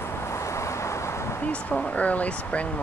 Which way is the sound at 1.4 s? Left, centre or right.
Left.